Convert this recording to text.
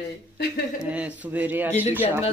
Su böreği açmış Gelir gelmez.